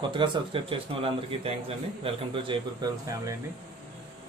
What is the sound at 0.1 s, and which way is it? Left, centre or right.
Speech, right.